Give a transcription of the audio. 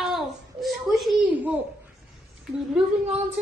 Squishy. We'll be moving on to.